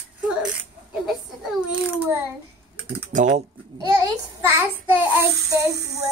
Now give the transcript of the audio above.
This is the wee one. No. It is faster at this one.